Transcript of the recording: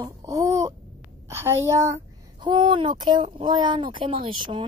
הוא היה הנוקם הראשון.